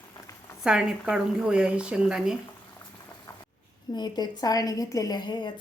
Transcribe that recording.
चाळणीत काढून घेऊया हे शेंगदाणे. मी इथे एक चाळणी घेतलेली आहे. या.